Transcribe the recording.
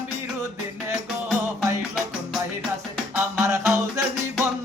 বিরোধিনে গো pile কোন ভাইরাসে, আমার খাউজে জীবন।